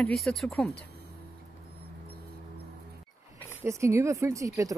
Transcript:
Wie es dazu kommt. Das Gegenüber fühlt sich bedroht.